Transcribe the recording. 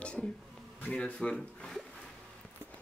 Sí. Mira el suelo.